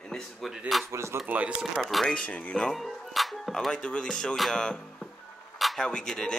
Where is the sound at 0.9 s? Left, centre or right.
Right.